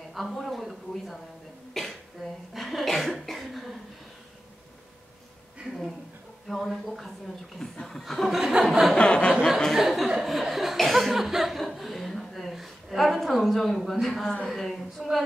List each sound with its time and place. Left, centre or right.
0.1 s a woman's voice: centre
1.7 s cough: centre
6.4 s a woman's voice: centre
8.3 s chuckle: centre
8.9 s chuckle: left
9.8 s chuckle: centre
14.5 s a woman's voice: centre